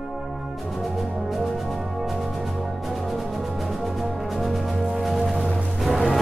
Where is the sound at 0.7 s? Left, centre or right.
Centre.